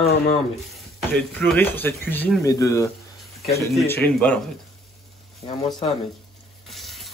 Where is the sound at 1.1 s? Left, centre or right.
Centre.